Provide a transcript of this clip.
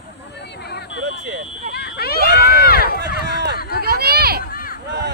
그렇지. 도경이!